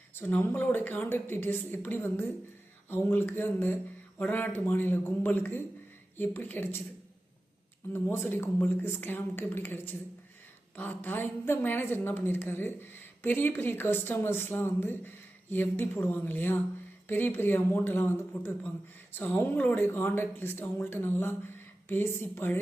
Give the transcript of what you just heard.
So நம்மளோட contact details எப்படி வந்து அவங்களுக்கு அந்த வடநாட்டு மாநில கும்பலுக்கு எப்படி கிடச்சிது, அந்த மோசடி கும்பலுக்கு ஸ்கேமுக்கு எப்படி கிடச்சிது பார்த்தா, இந்த மேனேஜர் என்ன பண்ணியிருக்காரு, பெரிய பெரிய கஸ்டமர்ஸ்லாம் வந்து எஃப்டி போடுவாங்க இல்லையா, பெரிய பெரிய அமௌண்ட்டெல்லாம் வந்து போட்டு வைப்பாங்க. ஸோ அவங்களோடைய காண்டாக்ட் லிஸ்ட் அவங்கள்ட்ட நல்லா பேசி பழகி.